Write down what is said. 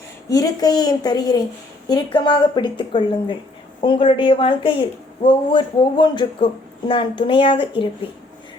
இரு கையையும் தருகிறேன், இறுக்கமாக பிடித்து கொள்ளுங்கள். உங்களுடைய வாழ்க்கையில் ஒவ்வொன்றுக்கும் நான் துணையாக இருப்பேன்.